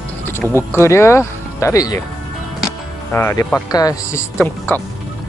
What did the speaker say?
Kita cuba buka dia, tarik je. Dia pakai sistem cup.